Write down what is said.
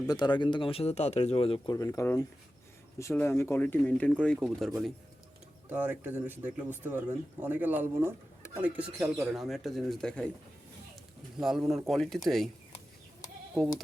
তারা কিন্তু আমার সাথে তাড়াতাড়ি যোগাযোগ করবেন, কারণ আসলে আমি কোয়ালিটি মেনটেন করেই কবুতর পালি। তার একটা জিনিস দেখলে বুঝতে পারবেন, অনেকে লাল বুনোর অনেক কিছু খেয়াল করে না। আমি একটা জিনিস দেখাই, লাল বুনোর কোয়ালিটিতেই কবুতর।